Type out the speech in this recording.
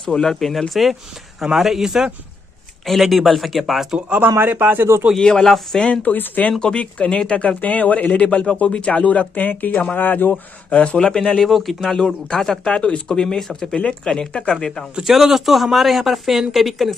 Solar panel से हमारे इस एलईडी बल्ब के पास। तो अब हमारे पास है दोस्तों ये वाला फैन, तो इस फैन को भी कनेक्ट करते हैं और एलईडी बल्ब को भी चालू रखते हैं कि हमारा जो सोलर पैनल है वो कितना लोड उठा सकता है। तो इसको भी मैं सबसे पहले कनेक्ट कर देता हूँ। तो चलो दोस्तों हमारे यहाँ पर फैन के भी कनेक्शन।